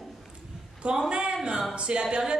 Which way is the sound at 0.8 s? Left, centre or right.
Right.